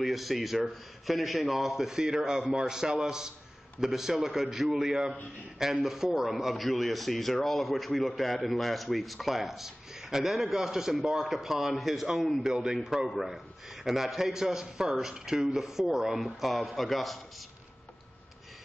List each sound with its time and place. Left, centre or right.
0.0 s a man's voice: centre
12.4 s a man's voice: centre